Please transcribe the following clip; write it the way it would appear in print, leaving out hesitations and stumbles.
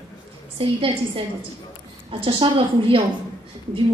سيداتي سادتي، أتشرف اليوم.